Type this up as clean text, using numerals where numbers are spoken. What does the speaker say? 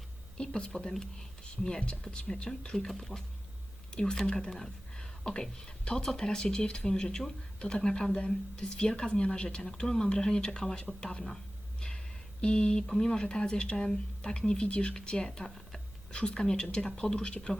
I pod spodem śmierć, a pod śmiercią trójka buław i ósemka denarów. Ok, to co teraz się dzieje w Twoim życiu, to tak naprawdę to jest wielka zmiana życia, na którą mam wrażenie czekałaś od dawna. I pomimo, że teraz jeszcze tak nie widzisz, gdzie ta szóstka mieczy, gdzie ta podróż Cię prowadzi,